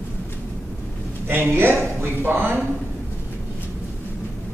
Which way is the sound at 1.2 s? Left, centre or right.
Right.